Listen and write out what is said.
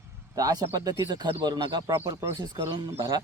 तर अशा पद्धतीचं खत भरू नका, प्रॉपर प्रोसेस करून भरा.